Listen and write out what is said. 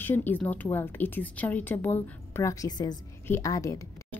Is not wealth, it is charitable practices, he added.